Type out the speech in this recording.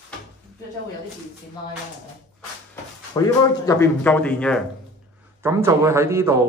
將會有啲電線拉啦，係咪？佢應該入邊唔夠電嘅，咁就會喺呢度。